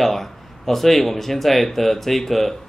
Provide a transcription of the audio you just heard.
啊，哦，所以我们现在的这个。